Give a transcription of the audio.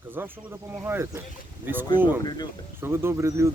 Казав, що ви допомагаєте військовим, що ви добрі люди.